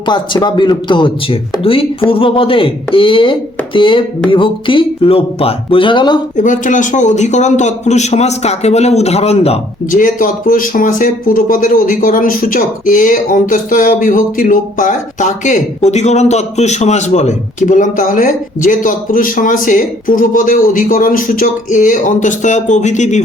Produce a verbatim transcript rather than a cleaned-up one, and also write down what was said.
পাচ্ছে বা বিলুপ্ত হচ্ছে। দুই, পূর্বপদে এ তে বিভক্তি লোপ পায়। বোঝা গেল? এবার চলে আসো, অধিকরণ তৎপুরুষ সমাস কাকে বলে, উদাহরণ দাও। যে তৎপুরুষ সমাসে পূর্বপদের অধিকরণ সূচক এ অন্তস্থ বিভক্তি লোপ পায় তাকে অধিকরণ তৎপুরুষ সমাস বলে। কি বললাম তাহলে? যে তৎপুরুষ সমাসে পূর্বপদে অধিকরণ সূচক এ অন্তস্থ প্রভৃতি।